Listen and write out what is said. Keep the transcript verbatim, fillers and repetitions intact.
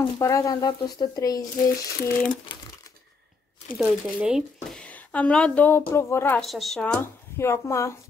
Am cumpărat, am dat o sută treizeci și doi de lei. Am luat două plovărașe așa. Eu acum